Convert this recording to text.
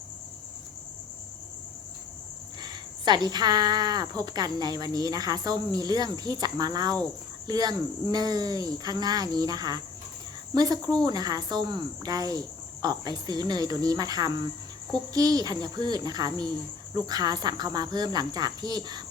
สวัสดีค่ะ พบกันในวันนี้นะคะ ส้มมีเรื่องที่จะมาเล่าเรื่องเนยข้างหน้านี้นะคะ เมื่อสักครู่นะคะ ส้มได้ออกไปซื้อเนยตัวนี้มาทำคุกกี้ธัญพืชนะคะ มีลูกค้าสั่งเข้ามาเพิ่มหลังจากที่